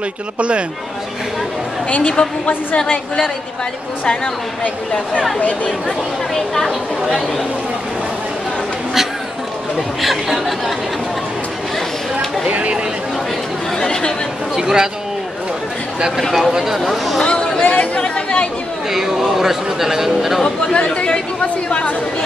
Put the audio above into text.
Apply ka na pala eh. Eh, hindi pa po kasi sa regular, eh. Di bali po sana kung regular, eh, pwede. Siguradong tatrabaho ka doon, no? Oo, oh, pakita mo yung ID mo. Hindi, yung oras mo talagang ano. Opo, 12:30 po kasi yung pasok.